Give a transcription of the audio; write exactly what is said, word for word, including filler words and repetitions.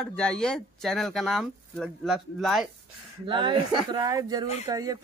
जाइए, चैनल का नाम लाइक लाइक सब्सक्राइब जरूर करिए।